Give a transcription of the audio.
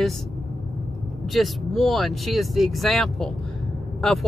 Is just one. She is the example of